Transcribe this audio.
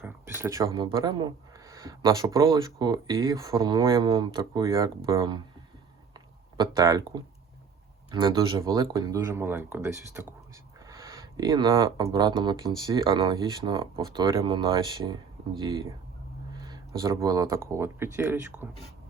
Після чого ми беремо нашу проволочку і формуємо таку якби петельку. Не дуже велику, не дуже маленьку, десь ось таку ось. І на обратному кінці аналогічно повторюємо наші дії. Зробили таку от петелечку.